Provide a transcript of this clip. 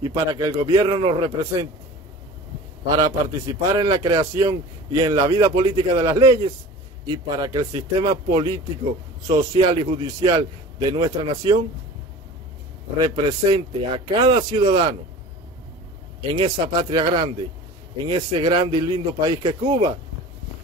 Y para que el gobierno nos represente, para participar en la creación y en la vida política de las leyes, y para que el sistema político, social y judicial de nuestra nación represente a cada ciudadano en esa patria grande, en ese grande y lindo país que es Cuba.